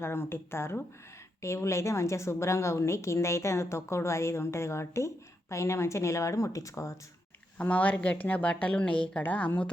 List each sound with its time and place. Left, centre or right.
0.0 s a woman's voice: left
7.6 s speech: left